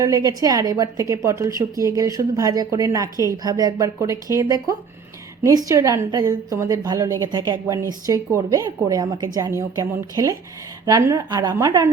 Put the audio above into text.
লেগেছে। আর এবার থেকে পটল শুকিয়ে গেলে শুধু ভাজা করে না খেয়ে এইভাবে একবার করে খেয়ে দেখো। নিশ্চয়ই রান্নাটা যদি তোমাদের ভালো লেগে থাকে একবার নিশ্চয়ই করবে, করে আমাকে জানিও কেমন খেলে রান্না। আর আমার রান্না।